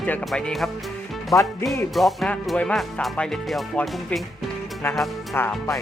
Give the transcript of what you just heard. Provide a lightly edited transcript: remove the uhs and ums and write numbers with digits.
เจอกับใบนี้ครับ Buddy Block นะรวยมาก 3 ใบเลยทีเดียวฟอยล์ฟุ้งฟิง นะครับ3ใบ